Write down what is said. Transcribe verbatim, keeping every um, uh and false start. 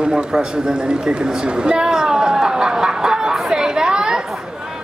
More pressure than any kick in the Super Bowl. No, don't say that.